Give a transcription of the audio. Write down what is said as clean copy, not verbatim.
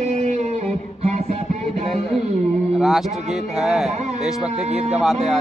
राष्ट्रगीत है, देशभक्ति गीत गवाते।